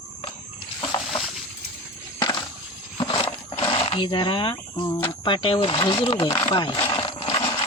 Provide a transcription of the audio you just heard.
हे जरा पाट्यावर भजरू गय पाय.